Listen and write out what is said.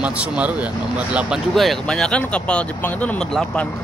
Matsumaru ya, nomor 8 juga ya. Kebanyakan kapal Jepang itu nomor 8.